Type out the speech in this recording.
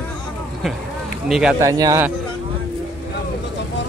Ini katanya.